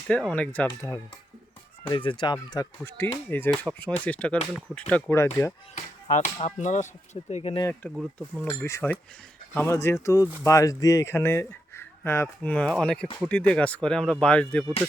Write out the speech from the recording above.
অনেক জাবদা হবে। আর এই যে জাবদা খুঁটি, এই যে সবসময় চেষ্টা করবেন খুঁটিটা গোড়ায় দেওয়া। আর আপনারা সবচেয়ে এখানে একটা গুরুত্বপূর্ণ বিষয়, আমরা যেহেতু বাঁশ দিয়ে এখানে অনেকে খুঁটি দিয়ে কাজ করে, আমরা বাঁশ দিয়ে পুঁতে।